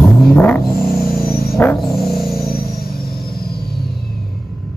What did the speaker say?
(no speech)